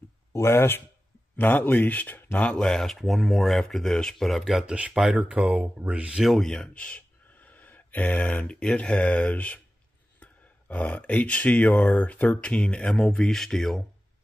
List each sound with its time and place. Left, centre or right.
0.3 s speech: left
1.3 s speech: left
2.6 s speech: centre
4.7 s speech: centre
6.2 s speech: centre